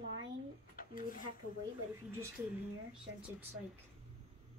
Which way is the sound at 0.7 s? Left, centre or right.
Left.